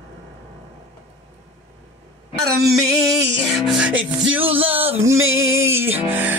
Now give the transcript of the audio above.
Out of me if you loved me.